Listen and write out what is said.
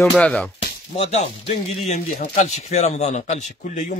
هذا. مدام دنقي لي مليح، نقلشك في رمضان، نقلشك كل يوم.